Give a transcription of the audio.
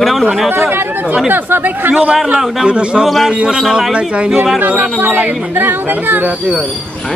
Lockdown भनेको छ, अनि यो बार लकडाउन, यो बार कोरोना लाग्ने, यो बार कोरोना नलाग्ने भन्ने कुरा।